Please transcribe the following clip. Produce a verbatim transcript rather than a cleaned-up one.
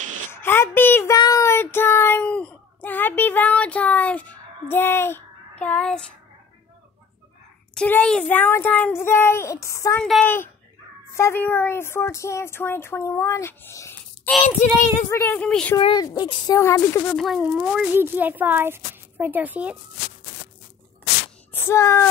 Happy Valentine, Happy Valentine's Day, guys. Today is Valentine's Day. It's Sunday, February fourteenth, twenty twenty-one. And today this video is gonna be short. It's so happy because we're playing more G T A five. Right there, see it? So.